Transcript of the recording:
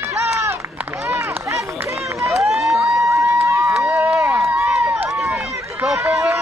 Go! Yeah! Stop.